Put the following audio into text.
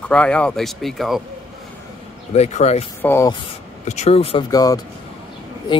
Cry out, they speak out. They cry forth the truth of God.